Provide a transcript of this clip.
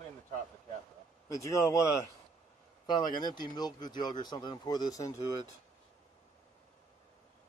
Clean the top of the cap though. But you're going to want to find like an empty milk jug or something and pour this into it.